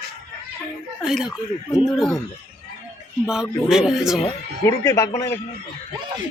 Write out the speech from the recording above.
এই দেখো বন্ধুরা, বাঘ বসে আছে। গরুকে বাঘ বানায় রাখেন।